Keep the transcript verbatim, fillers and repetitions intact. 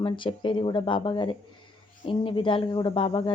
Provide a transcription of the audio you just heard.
చెప్పేది కూడా బాబాగారే. ఇన్ని విధాలుగా కూడా బాబాగారు.